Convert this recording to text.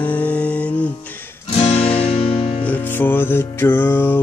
Look for the girl.